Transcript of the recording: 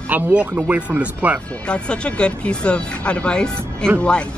I'm walking away from this platform. That's such a good piece of advice in life.